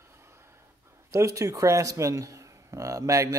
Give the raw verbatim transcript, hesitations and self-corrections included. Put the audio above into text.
Those two Craftsman uh, magnetic